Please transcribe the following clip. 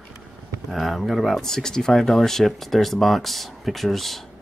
Got about $65 shipped. There's the box, pictures.